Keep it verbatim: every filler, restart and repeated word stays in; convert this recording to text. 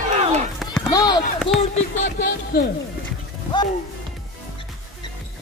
Last forty seconds.